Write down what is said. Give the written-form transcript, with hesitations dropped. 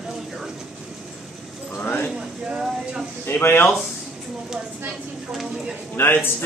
All right. Anybody else? United States.